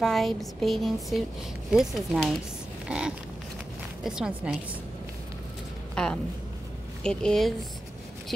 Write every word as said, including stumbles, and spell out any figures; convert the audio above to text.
Vibes bathing suit. This is nice. Eh, this one's nice. Um, it is.